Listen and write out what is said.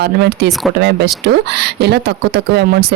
Ornament తీసుకోవటమే best. ఇలా తక్కువ తక్కువ అమౌంట్స్.